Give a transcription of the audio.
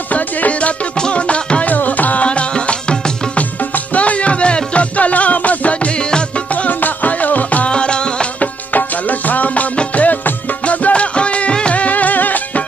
سڄي رات ڪونه آيو آرام. ڪيان ويٺو ڪلام سڄي رات ڪونه آيو آرام. ڪل شام مون کي نظر آئي.